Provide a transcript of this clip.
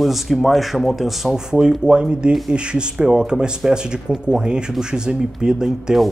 Coisas que mais chamou atenção foi o AMD EXPO, que é uma espécie de concorrente do XMP da Intel.